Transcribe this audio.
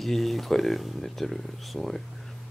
階で寝てる。すごい。